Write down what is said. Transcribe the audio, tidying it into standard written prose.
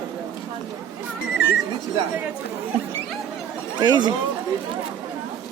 এই যে।